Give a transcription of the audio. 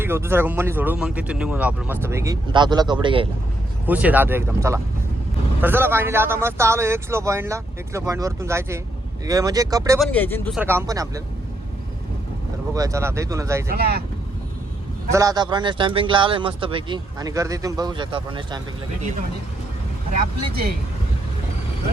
घेऊ, दुसऱ्या कंपनी सोडू, मग तिथून निघून जाऊ आपलं मस्तपैकी दादूला कपडे घ्यायला. खुश आहे दादू एकदम. चला तर चला, फायनली आता मस्त आलो एक्सलो पॉईंटला. एक्सलो पॉईंट वरतून जायचे, हे म्हणजे कपडे पण घ्यायचे आणि दुसरं काम पण आहे आपल्याला. तर बघूया, चला आता इथूनच जायचं. चला आता प्रणेश स्टॅम्पिंगला आलोय मस्तपैकी आणि गर्दी तुम्ही बघू शकता प्रणेश स्टॅम्पिंगला किती आहे. म्हणजे अरे आपलेच आहे.